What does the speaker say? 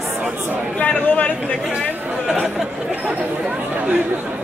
Kleine Robert ist der Kleinste.